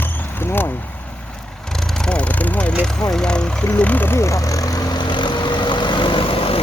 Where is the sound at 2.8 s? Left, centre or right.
Centre.